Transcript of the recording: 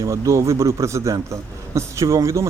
До виборів президента. Чи вам відомо?